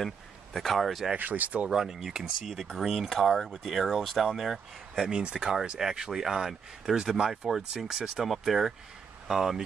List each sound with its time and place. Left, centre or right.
0.0 s speech: centre
1.1 s speech: right
1.7 s speech: centre
3.1 s speech: centre
5.0 s speech: centre